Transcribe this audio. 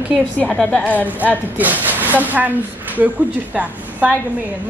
KFC xataa haddaa aad tagteen, sometimes way ku jirtaa thigh-ga ma ahayn.